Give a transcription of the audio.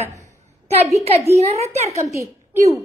Ta bikka diinarratti argamte dhiu.